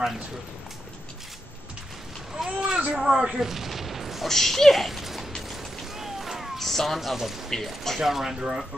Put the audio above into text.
Ryan, screw it. Oh, there's a rocket! Oh shit! Son of a bitch. Watch out, Ryan.